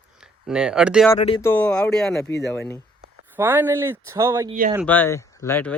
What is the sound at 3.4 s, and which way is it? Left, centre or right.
Speech, centre.